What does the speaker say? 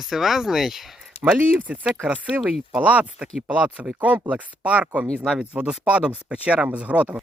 Красивезний. Маліївці — це красивий палац, такий палацовий комплекс з парком і навіть з водоспадом, з печерами, з гротами.